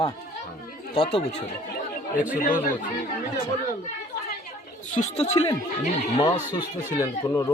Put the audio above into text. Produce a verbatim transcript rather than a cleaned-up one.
কত বছর? একশো দশ বছর। সুস্থ ছিলেন উনি? মা সুস্থ ছিলেন, কোনো।